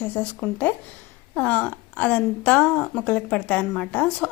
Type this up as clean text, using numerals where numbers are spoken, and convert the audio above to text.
చేసేసుకుంటే అదంతా ముక్కలకు పడతాయి అన్నమాట. సో.